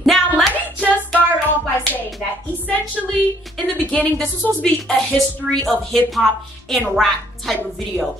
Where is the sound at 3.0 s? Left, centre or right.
Centre.